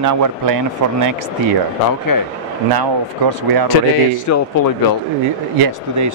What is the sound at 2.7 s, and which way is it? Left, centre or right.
Speech, right.